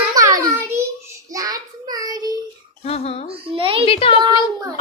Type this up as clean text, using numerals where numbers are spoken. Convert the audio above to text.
मारी, लात मारी। हाँ हाँ। नहीं बेटा, आपने।